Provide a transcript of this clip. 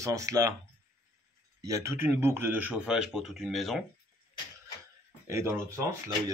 Sens-là, il y a toute une boucle de chauffage pour toute une maison. Et dans l'autre sens, là où il y a